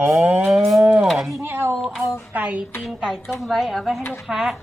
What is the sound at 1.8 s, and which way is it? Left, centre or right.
Speech, centre.